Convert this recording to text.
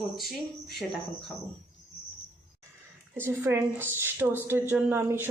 করছি, সেটা এখন খাবো। আচ্ছা, ফ্রেঞ্চ টোস্টের জন্য আমি।